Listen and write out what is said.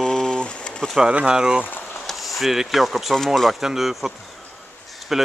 På tvären här och Fredrik Jakobsson, målvakten, du fått spela.